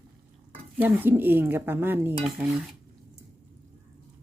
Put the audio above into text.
ยำกินเองก็ประมาณนี้ล่ะค่ะนะ